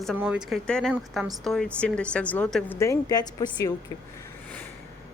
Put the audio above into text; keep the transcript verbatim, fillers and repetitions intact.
Замовить кейтеринг, там стоїть сімдесят злотих в день, п'ять посілків.